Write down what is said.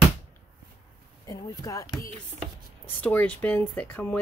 And we've got these storage bins that come with.